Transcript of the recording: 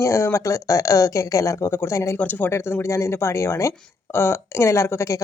മക്കൾ കേക്കൊക്കെ എല്ലാവർക്കും ഒക്കെ കൊടുത്തു. അതിനിടയിൽ കുറച്ച് ഫോട്ടോ എടുത്തതും കൂടി ഞാൻ ഇതിന്റെ പാടിയുവാണേ. ഇങ്ങനെ എല്ലാവർക്കും ഒക്കെ കേക്ക്.